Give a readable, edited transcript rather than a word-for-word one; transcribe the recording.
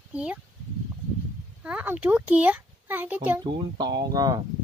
Gì á? Hả, ông chúa kia, hai cái chân. Con Chúa nó to cơ.